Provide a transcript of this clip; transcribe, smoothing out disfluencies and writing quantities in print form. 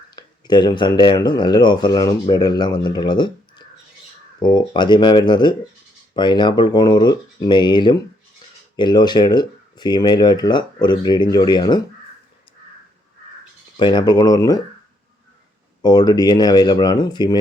അത്യാവശ്യം സൺഡേ ആയതുകൊണ്ട് നല്ലൊരു ഓഫറിലാണ് ബേഡെല്ലാം വന്നിട്ടുള്ളത്. അപ്പോൾ ആദ്യമായി വരുന്നത് പൈനാപ്പിൾ കോണൂർ മെയിലും യെല്ലോ ഷെയ്ഡ് ഫീമെയിലുമായിട്ടുള്ള ഒരു breeding ജോഡിയാണ്. Pineapple കോണൂറിന് old DNA available ആണ്. ഫീമെയിൽ.